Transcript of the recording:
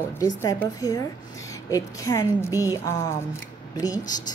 This type of hair, it can be bleached.